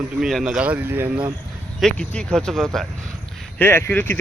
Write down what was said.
तुम्ही यांना जागा दिली, यांना हे किती खर्च करत आहे, हे ॲक्च्युली किती.